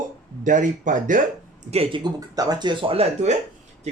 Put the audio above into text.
Daripada, okey, cikgu tak baca soalan tu ya.